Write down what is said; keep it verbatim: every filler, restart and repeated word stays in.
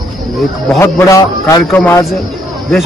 एक बहुत बड़ा कार्यक्रम आज देश।